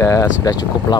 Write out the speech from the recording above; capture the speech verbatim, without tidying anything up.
Sudah cukup lama.